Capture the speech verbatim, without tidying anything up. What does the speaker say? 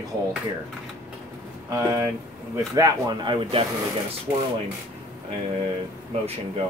Hole here. And with that one, I would definitely get a swirling uh, motion going.